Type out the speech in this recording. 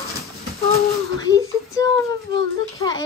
Oh, he's adorable. Look at